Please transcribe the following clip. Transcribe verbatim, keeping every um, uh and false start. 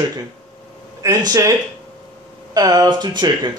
Chicken. In shape after chicken.